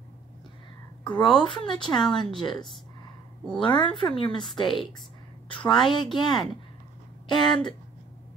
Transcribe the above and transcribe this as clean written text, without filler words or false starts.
Grow from the challenges. Learn from your mistakes. Try again. And